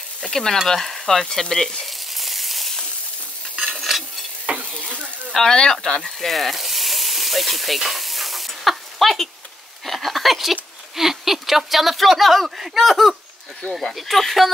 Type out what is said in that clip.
I'll give them another 5-10 minutes. Oh no, they're not done. Yeah. Way too pink. Wait! She dropped it on the floor. No! No! That's your one. It dropped it on the